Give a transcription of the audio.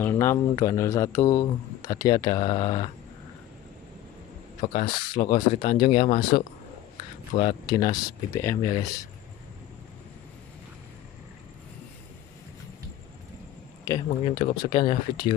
206, 201. Tadi ada bekas loko Sritanjung ya masuk buat dinas BBM ya guys. Oke, mungkin cukup sekian ya video